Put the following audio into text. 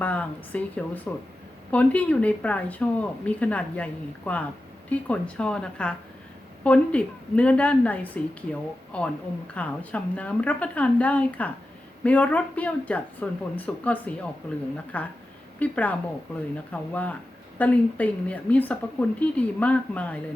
บาง สีเขียวสด ผลที่อยู่ในปลายช่อมีขนาดใหญ่กว่าที่คนช่อนะคะ ผลดิบเนื้อด้านในสีเขียวอ่อนอมขาวฉ่ำน้ำรับประทานได้ค่ะ มีรสเปรี้ยวจัดส่วนผลสุกก็สีออกเหลืองนะคะ พี่ปลาบอกเลยนะคะว่าตะลิงปิงเนี่ยมีสรรพคุณที่ดีมากมายเลย